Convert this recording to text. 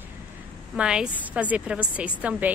Mas fazer pra vocês também.